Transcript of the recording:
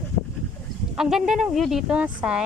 Ang ganda ng view dito, side.